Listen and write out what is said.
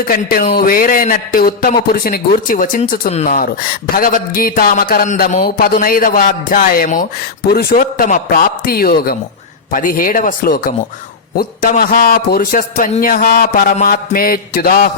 కంటెను వేరైనట్టి ఉత్తమ పురుషుని గూర్చి వచించుచున్నారు. భగవద్గీతా మకరందము 15వ అధ్యాయము పురుషోత్తమ ప్రాప్తి యోగము 17వ శ్లోకము. ఉత్తమః పురుషస్త్వన్యః పరమాత్మేత్యుదాహృతః.